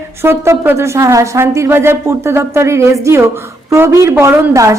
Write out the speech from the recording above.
সত্যব্রত সাহা, শান্তিরবাজার পূর্ত দপ্তরের এসডিও প্রবীর বরণ দাস।